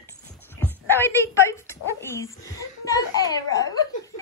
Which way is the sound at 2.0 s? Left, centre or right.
Centre.